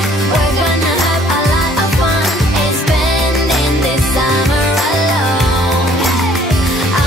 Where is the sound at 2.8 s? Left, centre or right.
Centre.